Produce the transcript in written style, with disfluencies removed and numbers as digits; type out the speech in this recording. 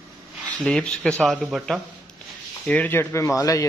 Sleeves के साथ दुपट्टा, air jet पे माल है ये।